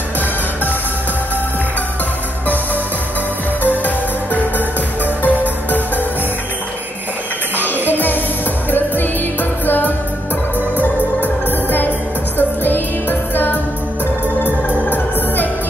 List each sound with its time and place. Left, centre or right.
3.8 s music: left
7.5 s music: right
8.6 s music: left